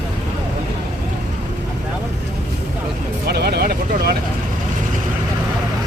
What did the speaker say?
వాడే వాడే వాడే పొట్టోడు వాడే.